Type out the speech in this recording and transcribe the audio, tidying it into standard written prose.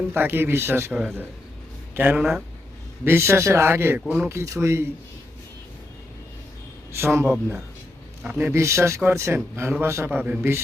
তাকেই বিশ্বাস করা যায়, কেননা বিশ্বাসের আগে কোনো কিছুই সম্ভব না। আপনি বিশ্বাস করছেন, ভালোবাসা পাবেন।